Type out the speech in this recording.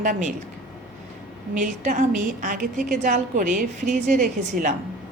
মিল্কটা আমি আগে থেকে জাল করে ফ্রিজে রেখেছিলাম।